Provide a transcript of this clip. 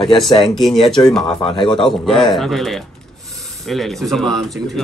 其實成件嘢最麻煩係個斗篷啫。使俾你啊，俾你嚟。小心啊，整斷。